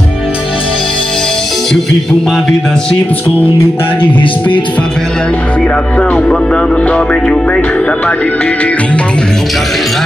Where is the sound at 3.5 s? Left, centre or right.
Left.